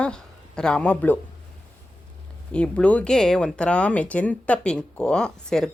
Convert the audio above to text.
Rama blue. ಈ ಬ್ಲೂಗೆ ಒಂಥರ ಮೆಜೆಂತ pink ಸೆರಗು.